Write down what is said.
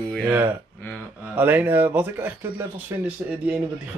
Ja. Alleen wat ik echt kut levels vind is die ene met die